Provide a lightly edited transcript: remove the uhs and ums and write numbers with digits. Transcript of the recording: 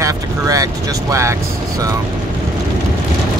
Have to correct, just wax, so.